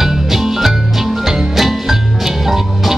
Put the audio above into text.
(no speech)